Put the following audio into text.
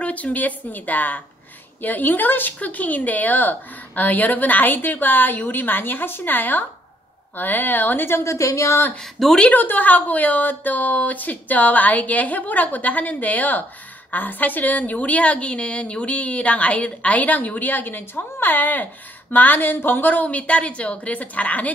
준비했습니다. English cooking인데요. 여러분 아이들과 요리 많이 하시나요? 예, 어느 정도 되면 놀이로도 하고요. 또 직접 아이에게 해보라고도 하는데요. 아, 사실은 요리하기는, 요리랑 아이랑 요리하기는 정말 많은 번거로움이 따르죠. 그래서 잘 안 해.